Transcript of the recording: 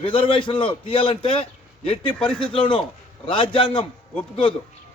రిజర్వేషన్లు తీయాలంటే ఎట్టి పరిస్థితుల్లోనూ రాజ్యాంగం ఒప్పుకోదు.